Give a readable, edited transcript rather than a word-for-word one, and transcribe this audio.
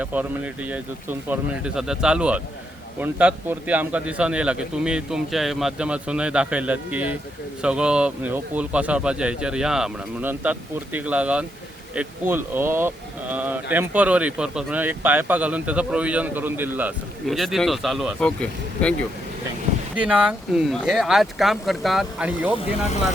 Formality हितून formality सद्या चालू आहात, पूण तात्पुरती आमकां दिसून येयला की तुमी तुमच्या माध्यमांतसूनय दाखयल्यात की सगळो हो पूल कोसळपाचे हेचेर ह्या म्हणून तात्पुरतीक लागून एक पूल हो टेम्पररी पर्पज म्हणून एक पायपां घालून तेचो प्रोविजन करून दिल्लो आसा, म्हणजे दितो चालू आसा. Okay, thank you. Thank you. दिनांक हे आज काम करतात आणि योग दिनाक लागून.